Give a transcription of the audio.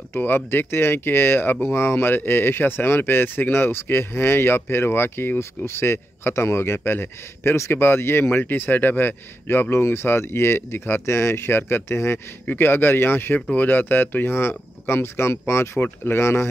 तो अब देखते हैं कि अब वहाँ हमारे एशिया 7 पे सिग्नल उसके हैं या फिर वाकई उससे ख़त्म हो गए पहले। फिर उसके बाद ये मल्टी सेटअप है जो आप लोगों के साथ ये दिखाते हैं, शेयर करते हैं, क्योंकि अगर यहाँ शिफ्ट हो जाता है तो यहाँ कम से कम 5 फुट लगाना।